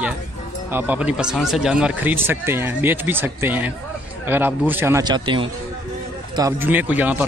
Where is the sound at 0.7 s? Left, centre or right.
Centre.